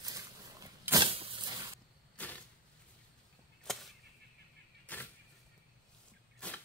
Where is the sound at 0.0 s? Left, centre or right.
Centre.